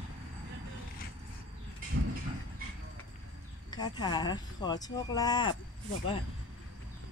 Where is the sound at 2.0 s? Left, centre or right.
Right.